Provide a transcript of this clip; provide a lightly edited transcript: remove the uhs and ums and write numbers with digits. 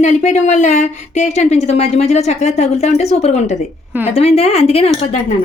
నలిపేయడం వల్ల టేస్ట్ అనిపించదు, మధ్య మధ్యలో చక్కగా తగులుతూ ఉంటే సూపర్గా ఉంటుంది. అర్థమైందా? అందుకే నలపొద్దు అంటున్నాను.